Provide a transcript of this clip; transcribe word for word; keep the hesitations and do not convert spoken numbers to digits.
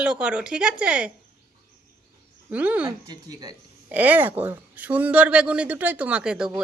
ভালো করো, ঠিক আছে? হুম, আচ্ছা ঠিক আছে। এ দেখো সুন্দর বেগুনি দুটোই তোমাকে দেবো।